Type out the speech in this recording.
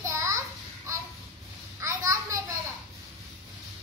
And I got my brother.